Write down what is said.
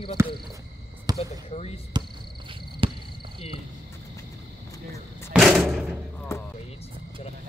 About the Currys is their type of weights that I.